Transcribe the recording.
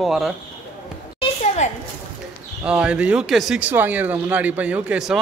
வரேன். இது UK 6 வாங்கியிருந்தேன் முன்னாடி, இப்போ UK 7.